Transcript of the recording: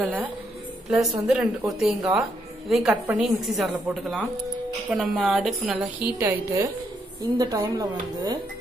Plus வந்து ஒரு தேங்காய், இதையும் கட் பண்ணி மிக்சி ஜாரில் போட்டுக்கலாம். இப்போ நம்ம அடுப்பு நல்லா ஹீட் ஆகிட்டு இந்த டைமில் வந்து